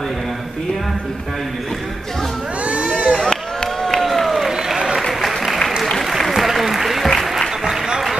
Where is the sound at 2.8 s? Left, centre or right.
Left.